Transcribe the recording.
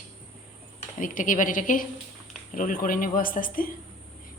এদিকটাকে এবার এটাকে রোল করে নেবো আস্তে আস্তে।